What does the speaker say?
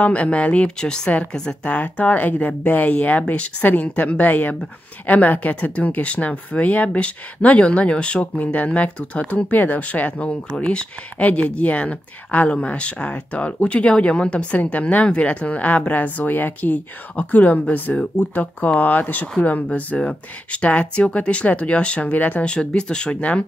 Eme lépcsős szerkezet által egyre beljebb, és szerintem beljebb emelkedhetünk, és nem följebb, és nagyon-nagyon sok mindent megtudhatunk, például saját magunkról is, egy-egy ilyen állomás által. Úgyhogy, ahogyan mondtam, szerintem nem véletlenül ábrázolják így a különböző utakat és a különböző stációkat, és lehet, hogy az sem véletlen, sőt, biztos, hogy nem.